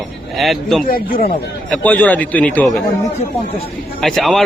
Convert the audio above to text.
একদম। এক জোড়া না ভাই। কয় জোড়া দিতে নিতে হবে? আমার নিচে 50 পিস। আচ্ছা, আমার।